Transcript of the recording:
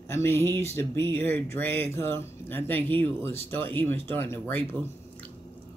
I mean, he used to beat her, drag her. I think he was even starting to rape her.